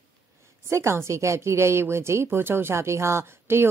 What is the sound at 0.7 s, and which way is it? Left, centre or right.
Speech, right.